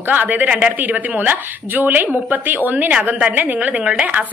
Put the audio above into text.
അതായത് 2023 ജൂലൈ 31-നകം തന്നെ നിങ്ങൾ നിങ്ങളുടെ